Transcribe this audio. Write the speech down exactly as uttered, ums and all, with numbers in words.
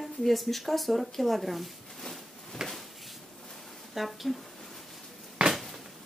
Вес мешка сорок килограмм. Тапки.